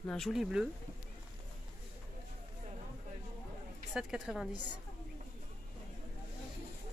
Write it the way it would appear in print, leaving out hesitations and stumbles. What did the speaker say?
On a un joli bleu. 7,90.